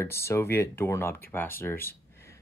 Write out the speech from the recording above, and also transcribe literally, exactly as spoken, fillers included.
Soviet doorknob capacitors.